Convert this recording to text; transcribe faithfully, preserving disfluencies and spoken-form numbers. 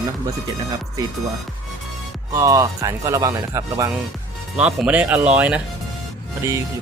นะเบอร์สิบเจ็ดนะครับสี่ตัว ก็ขันก็ระวังหน่อยนะครับ ระวังล้อผมไม่ได้อลอยนะ พอดีอยู่